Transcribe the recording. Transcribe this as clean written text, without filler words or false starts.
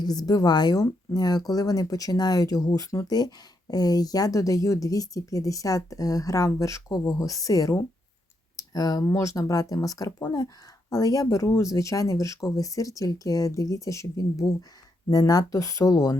Взбиваю, коли вони починають гуснути, я додаю 250 грам вершкового сиру. Можна брати маскарпоне, але я беру звичайний вершковий сир, тільки дивіться, щоб він був не надто солоний.